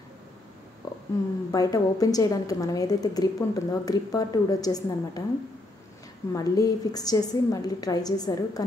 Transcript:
బయట ఓపెన్ చేయడానికి మనం ఏదైతే గ్రిప్ ఉంటుందో ఆ గ్రిప్ పార్ట్ ఊడొచ్చేసింది అనమాట. మళ్ళీ ఫిక్స్ చేసి మళ్ళీ ట్రై చేశారు, కానీ.